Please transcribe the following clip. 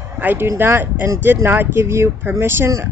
I do not and did not give you permission.